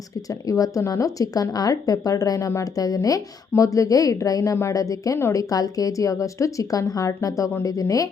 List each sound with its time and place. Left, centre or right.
0.3 s a woman's voice: left